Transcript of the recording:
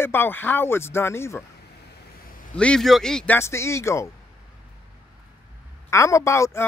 About how it's done either. Leave your that's the ego. I'm about